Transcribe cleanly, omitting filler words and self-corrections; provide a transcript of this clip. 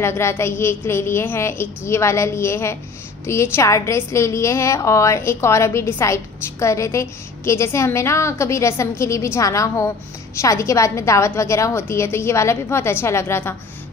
लग रहा था। ये एक ले लिए हैं, एक ये वाला लिए है, तो ये 4 ड्रेस ले लिए हैं। और एक और अभी डिसाइड कर रहे थे कि जैसे हमें ना कभी रस्म के लिए भी जाना हो, शादी के बाद में दावत वगैरह होती है, तो ये वाला भी बहुत अच्छा लग रहा था।